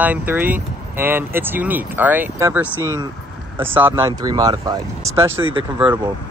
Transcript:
9.3, and it's unique, all right? Never seen a Saab 9.3 modified, especially the convertible.